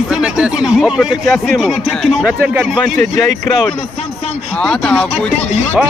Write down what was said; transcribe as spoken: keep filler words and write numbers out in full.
Oh, protect ya simu. Una take advantage ya hii crowd. Hata hawakuji. Oh.